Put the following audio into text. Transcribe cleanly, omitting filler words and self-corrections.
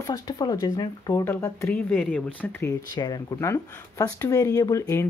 First of all వచ్చేసి నేను టోటల్గా 3 వేరియబుల్స్ని క్రియేట్ చేయాలనుకుంటున్నాను. ఫస్ట్ వేరియబుల్ ఏంటి?